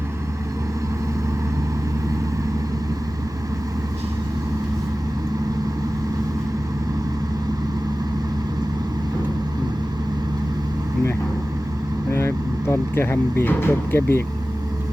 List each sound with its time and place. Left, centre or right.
12.1 s vehicle: left